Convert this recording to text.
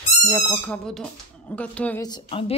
Я пока буду готовить обед.